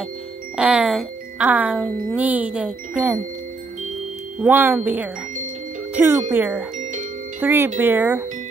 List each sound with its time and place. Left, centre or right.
0.6 s speech: centre
4.4 s speech: centre
6.8 s music: right
7.3 s speech: centre